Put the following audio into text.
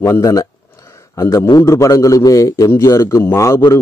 வந்தன. அந்த 3 படங்களுமே எம்ஜிஆருக்கு மாபெரும்